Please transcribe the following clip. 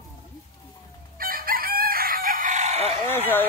Ah, esa.